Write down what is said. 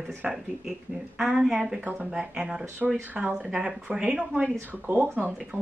De trui die ik nu aan heb. Ik had hem bij Anna Stories gehaald. En daar heb ik voorheen nog nooit iets gekocht. Want ik vond